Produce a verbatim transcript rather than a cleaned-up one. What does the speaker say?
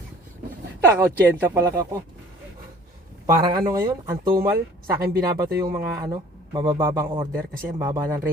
Naka eighty pa lang ako. Parang ano ngayon, ang tumal. Sa akin binabato yung mga ano, mabababang order kasi ang baba ng rate.